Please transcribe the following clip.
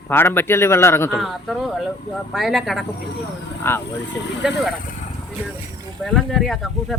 പാടം പറ്റിയല്ലേ വെള്ളം ഇറങ്ങത്തുള്ളൂ. അത്ര വെള്ളം വയലെ കിടക്കും പിന്നെ. ആ, അത് ശരി. മുറ്റത്ത് കിടക്കും. പിന്നെ വെള്ളം കയറിയ കക്കൂസ.